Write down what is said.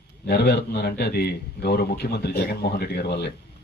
నెరవేరుతుందనంటే అది గౌరవ ముఖ్యమంత్రి జగన్మోహన్ రెడ్డి గారి వల్లే.